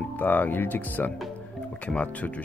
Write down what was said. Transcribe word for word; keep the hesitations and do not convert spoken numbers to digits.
딱 일직선 이렇게 맞춰주시면.